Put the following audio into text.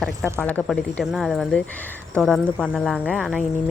கரெக்டாக பழக்கப்படுத்திட்டோம்னா அதை வந்து தொடர்ந்து பண்ணலாங்க. ஆனால் இனிமேல்.